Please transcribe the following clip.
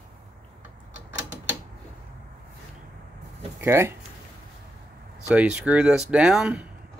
Okay, so you screw this down.